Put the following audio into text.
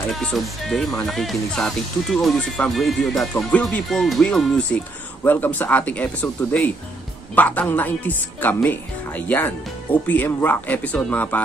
Episode today, mga nakikinig sa ating 220UCFamRadio.com. Real people, real music. Welcome sa ating episode today. Batang 90s kami. Ayan, OPM Rock episode, mga pare.